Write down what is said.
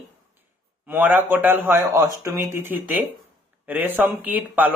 মরা কোটাল হয় অষ্টমী তিথিতে। রেশম কীট পালন।